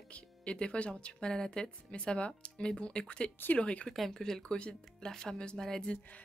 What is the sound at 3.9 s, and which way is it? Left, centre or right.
Speech, centre.